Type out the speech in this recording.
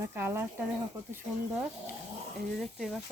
কালারটা দেখো কত সুন্দর, এই যে দেখতে পাচ্ছ।